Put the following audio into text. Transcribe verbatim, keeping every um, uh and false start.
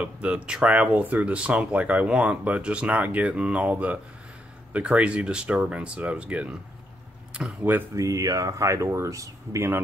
the travel through the sump like I want, but just not getting all the, the crazy disturbance that I was getting with the uh, high doors being under.